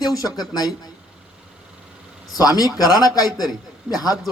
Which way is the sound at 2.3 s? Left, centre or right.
Left.